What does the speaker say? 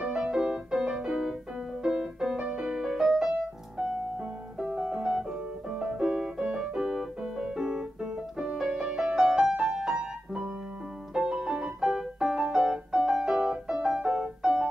(no speech)